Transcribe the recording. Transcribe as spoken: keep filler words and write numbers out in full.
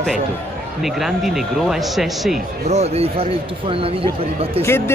Ripeto, ne grandi negro S S I. Bro, devi fare il tuffo nel naviglio per il battesimo. Che